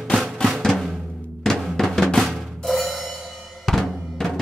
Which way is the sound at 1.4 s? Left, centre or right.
Centre.